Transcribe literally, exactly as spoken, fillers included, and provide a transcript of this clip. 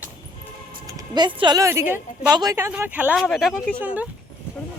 বেশ, চলো এদিকে। বাবু, এখানে তোমার খেলা হবে, দেখো কি সুন্দর।